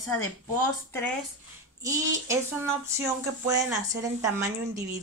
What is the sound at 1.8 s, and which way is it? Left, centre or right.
Speech, centre.